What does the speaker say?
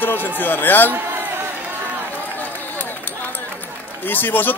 En Ciudad Real. Y si vosotros